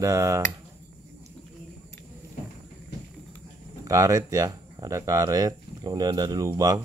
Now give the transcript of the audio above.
Ada karet ya, ada karet, kemudian ada lubang.